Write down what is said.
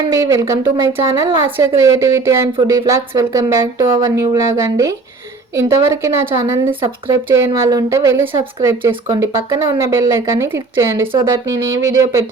అండి, welcome to my channel Lasya creativity and foodie vlogs. Welcome back to our new vlog అండి. ఇంతవరకు నా ఛానల్ని సబ్స్క్రైబ్ చేయని వాళ్ళు ఉంటే వెళ్ళి సబ్స్క్రైబ్ చేసుకోండి. పక్కన ఉన్న బెల్ ఐకాన్ని క్లిక్ చేయండి, సో that నేను ఏ వీడియో.